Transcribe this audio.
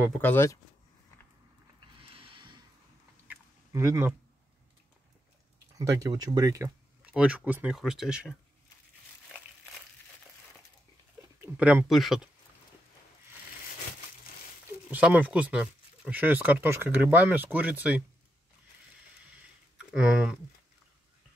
Показать. Видно? Вот такие вот чебуреки. Очень вкусные, хрустящие. Прям пышет. Самые вкусные. Еще и с картошкой, грибами, с курицей.